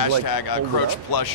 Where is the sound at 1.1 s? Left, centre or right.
Left.